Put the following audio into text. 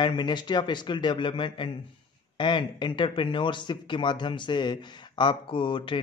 And Ministry of Skill Development and Entrepreneurship के माध्यम से आपको।